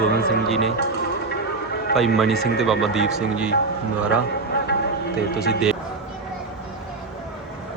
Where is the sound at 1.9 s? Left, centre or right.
Centre.